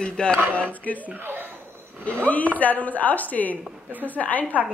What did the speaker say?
Da einfach ans Kissen. Elisa, du musst aufstehen. Das müssen wir einpacken.